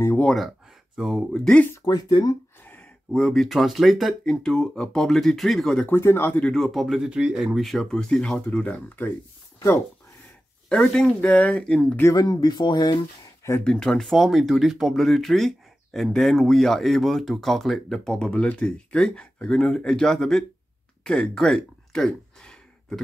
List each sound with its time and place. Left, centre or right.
0.9 s speech: centre
1.3 s speech: centre
1.9 s speech: left
3.1 s speech: centre
5.9 s speech: left
6.4 s speech: centre
7.1 s speech: centre
7.6 s speech: centre; by 9.1 s left
10.7 s speech: centre
12.1 s speech: left
13.7 s speech: centre
21.0 s a sound: centre